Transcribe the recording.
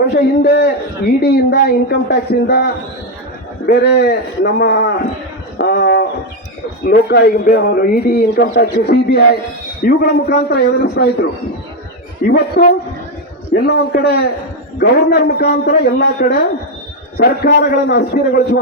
ಬಹುಶಃ ಹಿಂದೆ ಇಡಿಯಿಂದ, income tax ಇಂದ, ಬೇರೆ ನಮ್ಮ ಲೋಕ, ED, income tax, CBI ಇವುಗಳ ಮುಖಾಂತರ ಎದುರಿಸ್ತಾ ಇದ್ರು. ಇವತ್ತು ಎಲ್ಲೋ ಒಂದ್ ಕಡೆ ಗವರ್ನರ್ ಮುಖಾಂತರ ಎಲ್ಲ ಕಡೆ ಸರ್ಕಾರಗಳನ್ನು ಅಸ್ಥಿರಗೊಳಿಸುವ.